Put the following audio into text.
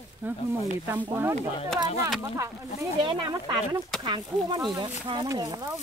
ฮะ หม่องนี้ต่ำกว่า นี่เด้ น้ำมันปาดมันขางคู่มันนี่เด้อ คามันนี่เด้อ